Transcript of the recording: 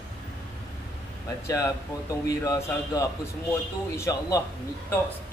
Macam Proton Wira, Saga apa semua tu, insya-Allah Nitox.